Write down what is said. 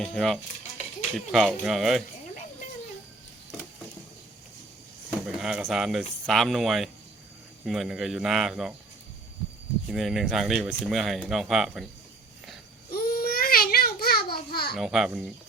พี่น้อง ติบข้าวพี่น้องเอ้ย ไปหากระสานได้สามหน่วย หน่วยหนึ่งก็อยู่หน้าพี่น้อง อีกหน่วยหนึ่งทางนี้ว่าสิเมื่อให้น้องผ้าเพิ่น เมื่อให้น้องผ้าบ่พอ น้องผ้าเพิ่น